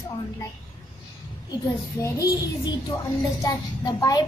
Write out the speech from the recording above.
Online. It was very easy to understand the Bible.